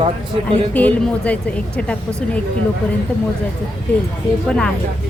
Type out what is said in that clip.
आणि तेल मोजायचं, एक छटाकपासून 1 किलोपर्यंत मोजायचं तेल, ते पण आहे.